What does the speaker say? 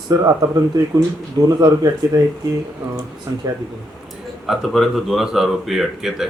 Sir, आतापर्यंत एकूण दोनच आरोपी अटकेत आहेत की संख्या अधिक आहे? आतापर्यंत दोनच आरोपी अटकेत आहे.